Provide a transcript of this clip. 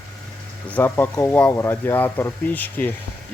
Запакував радіатор пічки.